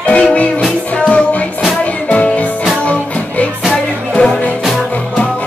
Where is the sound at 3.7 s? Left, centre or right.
Centre.